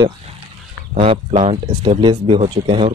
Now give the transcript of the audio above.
Plant establish भी हो चुके हैं और।